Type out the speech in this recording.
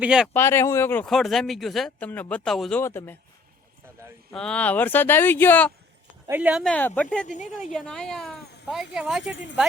બીજા પારે હું એકલું ખડ જામી ગયું છે, તમને બતાવું, જોવો તમે. હા, વરસાદ આવી ગયો એટલે અમે ભઠ્ઠેથી નીકળી ગયા ને અહીંયા ભાઈ કે વાછટી.